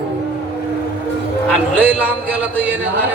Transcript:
आणि लय लांब गेला तर येण्या जाण्या.